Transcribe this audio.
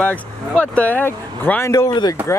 What the heck? Grind over the grass.